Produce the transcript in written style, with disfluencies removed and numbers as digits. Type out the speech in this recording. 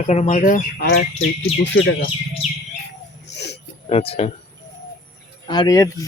টাকার মালটা আর 200 টাকা। আচ্ছা। আর এর।